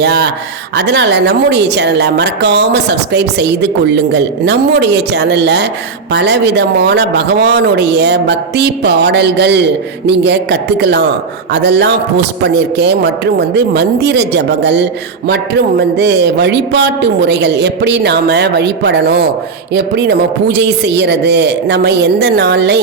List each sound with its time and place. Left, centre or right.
0.0 s a woman's voice: right